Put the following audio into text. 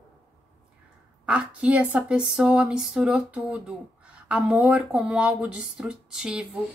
Aqui essa pessoa misturou tudo. Amor como algo destrutivo.